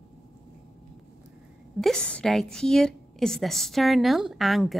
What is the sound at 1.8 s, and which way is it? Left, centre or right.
A woman's voice, centre.